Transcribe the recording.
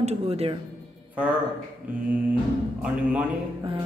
To go there? For earning money.